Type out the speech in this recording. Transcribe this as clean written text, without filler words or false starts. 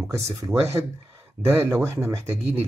المكثف الواحد ده لو إحنا محتاجين.